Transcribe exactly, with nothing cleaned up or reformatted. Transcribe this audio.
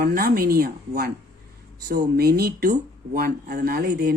ஒன்னா மெனியா? One. So many to one. அதனால இது.